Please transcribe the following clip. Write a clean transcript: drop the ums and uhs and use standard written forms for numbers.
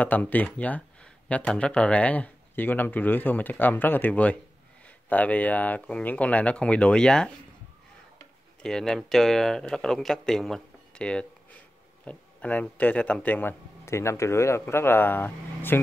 Tầm tiền, giá thành rất là rẻ nha, chỉ có 5,5 triệu thôi mà chất âm rất là tuyệt vời. Tại vì những con này nó không bị đổi giá thì anh em chơi rất là đúng chất tiền mình, thì anh em chơi theo tầm tiền mình thì 5,5 triệu là cũng rất là xứng.